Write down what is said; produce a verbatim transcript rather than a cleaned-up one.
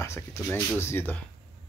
Essa aqui também é induzida.